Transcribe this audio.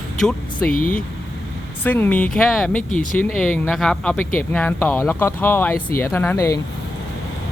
ชุดสี ซึ่งมีแค่ไม่กี่ชิ้นเองนะครับ เอาไปเก็บงานต่อแล้วก็ท่อไอเสียเท่านั้นเอง